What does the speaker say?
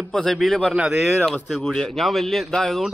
ഇപ്പൊ സെബീല് പറഞ്ഞ അതേ ഒരു അവസ്ഥ കൂടിയ ഞാൻ വലിയ ഇതായതുകൊണ്ട്.